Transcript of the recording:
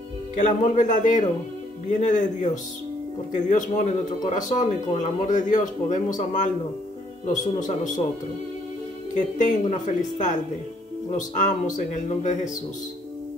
Que el amor verdadero viene de Dios, porque Dios mora en nuestro corazón y con el amor de Dios podemos amarnos los unos a los otros. Que tengan una feliz tarde. Los amo en el nombre de Jesús.